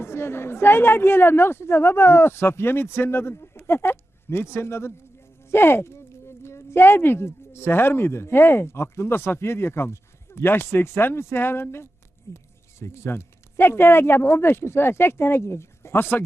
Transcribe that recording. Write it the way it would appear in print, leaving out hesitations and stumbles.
Söyle diyelim yoksa baba. Safiye miydi senin adın? Neydi senin adın? Seher. Seher Bilgin. Seher miydi? He. Aklımda Safiye diye kalmış. Yaş 80 mi Seher anne? 80. 80'e gireceğim. 15 gün sonra 80'e gireceğim. Ha.